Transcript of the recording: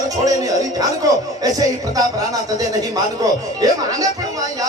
છોડે નહીં હરિ ધ્યાન કો, એસે હી પ્રતાપ રાણા તજે નહીં માન કો. એમ આને પણ હું.